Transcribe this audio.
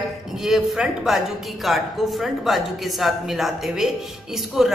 ये फ्रंट बाजू की काट को फ्रंट बाजू के साथ मिलाते हुए इसको।